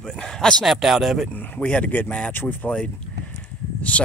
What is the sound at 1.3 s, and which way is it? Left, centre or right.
Speech, left.